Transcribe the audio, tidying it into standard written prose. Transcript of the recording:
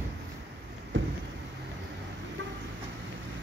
(no speech)